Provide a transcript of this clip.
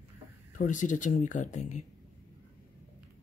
थोड़ी सी टचिंग भी कर देंगे।